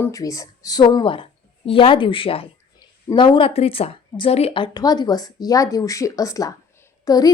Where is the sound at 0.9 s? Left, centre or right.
Left.